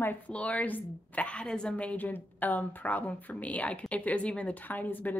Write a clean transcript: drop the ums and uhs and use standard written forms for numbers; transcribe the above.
My floors, that is a major problem for me. If there's even the tiniest bit of